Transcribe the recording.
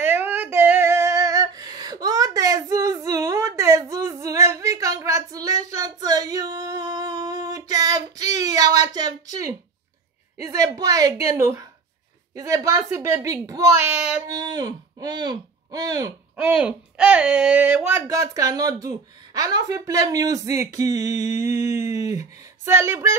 Ude Zuzu, Ude Zuzu. A big congratulations to you, Chef Chi, our Chef Chi. He's a boy again, oh. He's a bouncy baby boy. Hey, what God cannot do. I no fit play music. Celebration.